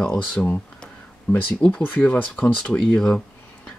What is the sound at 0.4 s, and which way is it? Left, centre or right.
Cutlery, centre.